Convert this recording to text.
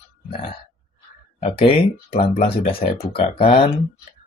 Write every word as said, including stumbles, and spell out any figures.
Nah, oke, pelan-pelan sudah saya bukakan.